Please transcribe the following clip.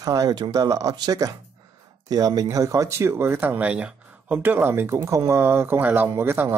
Type của chúng ta là object à. Thì mình hơi khó chịu với cái thằng này nhỉ. Hôm trước là mình cũng không hài lòng với cái thằng.